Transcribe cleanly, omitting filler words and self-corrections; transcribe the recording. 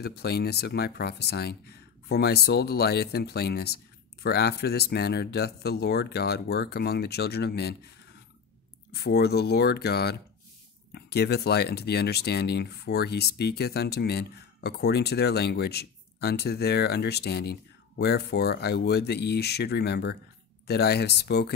The plainness of my prophesying. For my soul delighteth in plainness. For after this manner doth the Lord God work among the children of men. For the Lord God giveth light unto the understanding, for he speaketh unto men according to their language, unto their understanding. Wherefore I would that ye should remember that I have spoken.